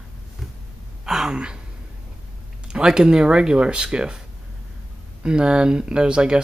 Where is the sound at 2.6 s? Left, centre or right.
Right.